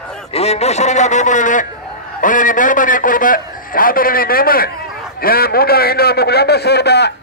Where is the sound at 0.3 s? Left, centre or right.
Left.